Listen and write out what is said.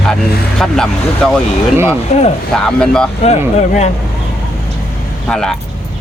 อันขั้นดำคือเก่าอีกแม่นบ่ เออ สามแม่นบ่ เออเออแม่น หั่นล่ะ